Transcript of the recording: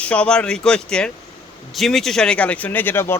সবার রিকোয়েস্টের Jimmy Choo sari collection নিয়ে, যেটা।